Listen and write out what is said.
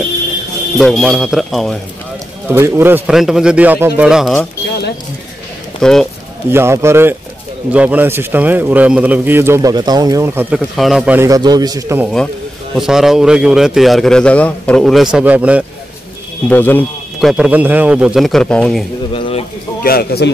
धोक मारण खातर आवे हैं। तो भाई उरे फ्रंट में यदि आप बढ़ां हाँ तो यहाँ पर जो अपना सिस्टम है उरे, मतलब कि ये जो भगत आओगे उन खातर का खाना पानी का जो भी सिस्टम होगा वो सारा उरे के उरे तैयार कराया जाएगा और उरे सब अपने भोजन का प्रबंध है, वो भोजन कर पाओगे। क्या कसम।